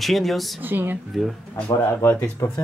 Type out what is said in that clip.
Tinha, Nilce? Tinha. Viu? Agora tem esse profissional.